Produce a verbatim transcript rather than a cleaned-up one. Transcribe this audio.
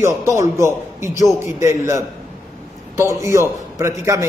Io tolgo i giochi del... Io praticamente